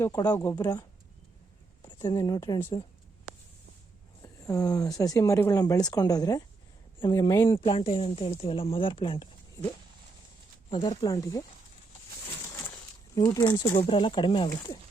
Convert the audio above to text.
ಕೊಡೋ ಗೊಬ್ಬರ, ಪ್ರತಿಯೊಂದು ನ್ಯೂಟ್ರಿಯೆಂಟ್ಸು, ಸಸಿ ಮರಿಗಳನ್ನ ಬೆಳೆಸ್ಕೊಂಡೋದ್ರೆ ನಮಗೆ ಮೈನ್ ಪ್ಲಾಂಟ್ ಏನಂತ ಹೇಳ್ತೀವಲ್ಲ, ಮದರ್ ಪ್ಲಾಂಟ್, ಇದು ಮದರ್ ಪ್ಲಾಂಟಿಗೆ ನ್ಯೂಟ್ರಿಯೆಂಟ್ಸು, ಗೊಬ್ಬರ ಎಲ್ಲ ಕಡಿಮೆ ಆಗುತ್ತೆ.